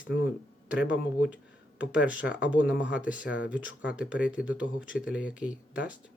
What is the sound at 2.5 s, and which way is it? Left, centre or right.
Speech, centre.